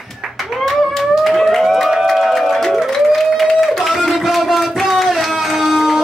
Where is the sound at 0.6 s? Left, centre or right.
Centre.